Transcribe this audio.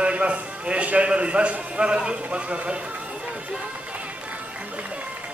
ただきます。試合まで今しばらくお待ちください。